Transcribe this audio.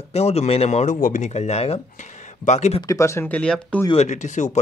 सकते हैं और जो मेन अमाउंट है वो भी निकल जाएगा। बाकी 50% के लिए आप 2 USDT से ऊपर।